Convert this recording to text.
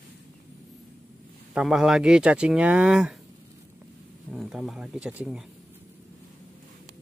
Tambah lagi cacingnya. Tambah lagi cacingnya.